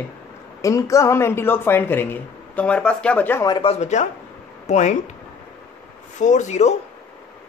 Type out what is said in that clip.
इनका हम antilog find करेंगे। तो हमारे पास क्या बचा, हमारे पास बचा 0.40।